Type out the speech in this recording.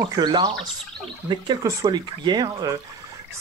Que là, quelles que soient les cuillères,